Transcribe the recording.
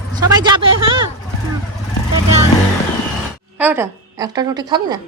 সবাই যাবে। হ্যাঁ ওটা একটা রুটি খাবি না?